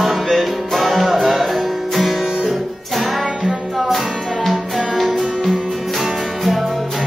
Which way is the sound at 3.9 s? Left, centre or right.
Centre.